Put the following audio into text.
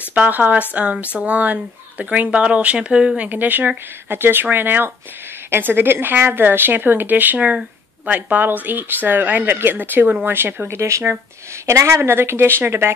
Spahaus Salon, the green bottle shampoo and conditioner. I just ran out. And so they didn't have the shampoo and conditioner, like bottles each, so I ended up getting the 2-in-1 shampoo and conditioner. And I have another conditioner to back